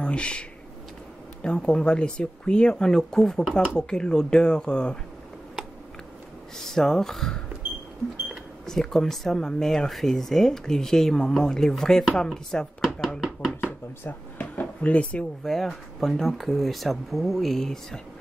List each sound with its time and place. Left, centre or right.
0.0 s speech: centre
1.6 s speech: centre
6.6 s speech: centre
8.6 s speech: centre
13.2 s chopping: centre
14.4 s drawer open or close: left
15.4 s speech: centre